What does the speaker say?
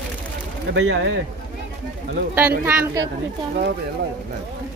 ए भैया, ए हेलो। तन थाम के।